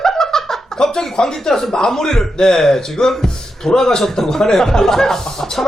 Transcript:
갑자기 관객들한테 마무리를, 네, 지금 돌아가셨다고 하네요. 참.